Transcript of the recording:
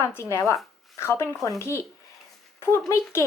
ความจริงแล้วอะเขาเป็นคนที่ พูดไม่เก่ง